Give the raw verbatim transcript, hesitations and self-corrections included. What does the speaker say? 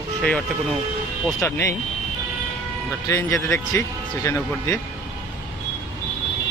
সেই অর্থে কোনো পোস্টার নেই। আমরা ট্রেন যেতে দেখছি স্টেশনের উপর দিয়ে।